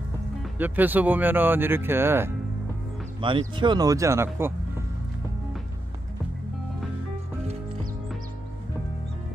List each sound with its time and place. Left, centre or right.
0.4 s speech: centre
3.2 s speech: right